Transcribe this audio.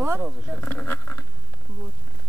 Вот.